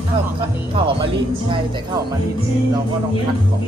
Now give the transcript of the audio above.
ข้าวหอมมะลิใช่แต่ข้าวหอมมะลินี่เราก็ต้องคัดของ